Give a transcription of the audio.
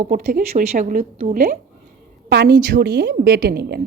ওপর থেকে সরিষাগুলো তুলে পানি ঝরিয়ে বেটে নেবেন।